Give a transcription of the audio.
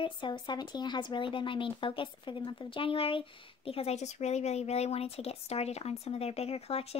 So 17 has really been my main focus for the month of January because I just really, really, really wanted to get started on some of their bigger collections.